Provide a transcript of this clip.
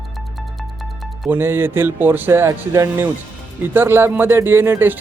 पुणे येथील Porsche accident news. इतर लॅबमध्ये DNA.